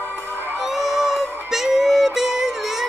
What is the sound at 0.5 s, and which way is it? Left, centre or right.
Music, centre.